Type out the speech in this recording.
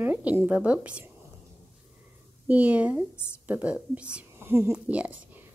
Bubbles. Yes, Bubbles. Yes.